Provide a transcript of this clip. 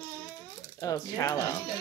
Oh, Callow.